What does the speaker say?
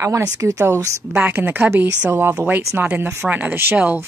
I want to scoot those back in the cubby so all the weight's not in the front of the shelf.